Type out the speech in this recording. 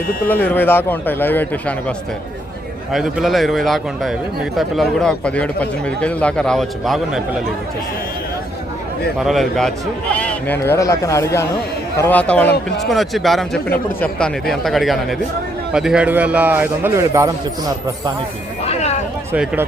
ఐదు పిల్లలు 20 దాకా ఉంటాయి. లైవ్ వెయిట్ విషయానికి వస్తే ఐదు పిల్లలు 20 దాకా ఉంటాయి ఇవి. మిగతా పిల్లలు కూడా ఒక 17-18 కేజీల దాకా రావచ్చు. బాగున్నాయి పిల్లలు ఇవి వచ్చేసి. పర్వాలేదు బ్యాచ్. నేను వేరే లెక్కన అడిగాను, తర్వాత వాళ్ళని పిలుచుకొని వచ్చి బేరం చెప్పినప్పుడు చెప్తాను ఇది ఎంత అడిగాను అనేది. 17,500 వీళ్ళు బేరం చెప్పినారు ప్రస్తుతానికి. సో ఇక్కడ.